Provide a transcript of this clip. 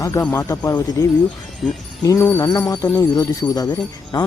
ಆಗ ಮಾತಾ ಪಾರ್ವತಿ ದೇವಿಯು, ನೀನು ನನ್ನ ಮಾತನ್ನು ವಿರೋಧಿಸುವುದಾದರೆ ನಾನು.